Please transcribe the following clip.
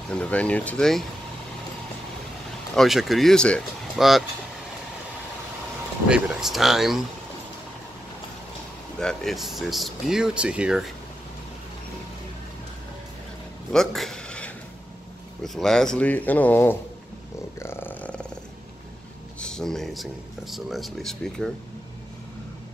In the venue today. I wish I could use it, but maybe next time. That is this beauty here. Look, with Leslie and all. Oh God, this is amazing. That's the Leslie speaker.